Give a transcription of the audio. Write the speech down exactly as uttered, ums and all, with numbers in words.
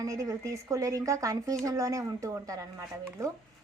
అనేది వీళ్ళు తీసుకోలేరు, ఇంకా కన్ఫ్యూజన్లోనే ఉంటూ ఉంటారనమాట వీళ్ళు.